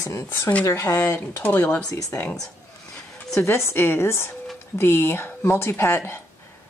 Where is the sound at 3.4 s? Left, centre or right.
Left.